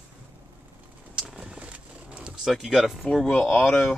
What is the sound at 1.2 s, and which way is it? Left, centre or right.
Vehicle, centre.